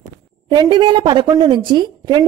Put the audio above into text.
2011 నుంచి